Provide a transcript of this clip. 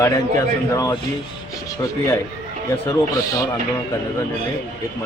गाड्यांच्या संदर्भात जी प्रक्रिया आहे, या सर्व प्रश्नावर आंदोलन करण्याचा निर्णय एकमत.